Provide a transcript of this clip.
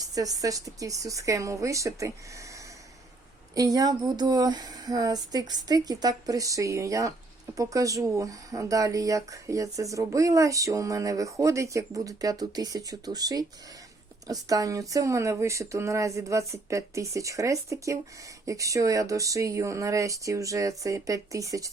Це все ж таки всю схему вишити. І я буду стик в стик і так пришию. Я покажу далі, як я це зробила, що у мене виходить, як буду п'яту тисячу тушити. Останню. Це у мене вишито наразі 25 тисяч хрестиків. Якщо я дошию нарешті вже це 5 тисяч.